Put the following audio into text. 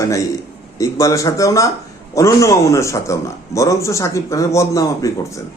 নাই, ইকবালের সাথেও না, অনন্য মামুনের সাথেও না, বরঞ্চ শাকিব খানের বদনাম আপনি করছেন।